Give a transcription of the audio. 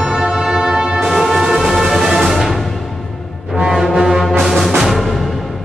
(no speech)